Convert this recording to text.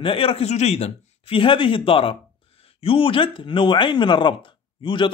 ركزوا جيدا، في هذه الدارة يوجد نوعين من الربط، يوجد.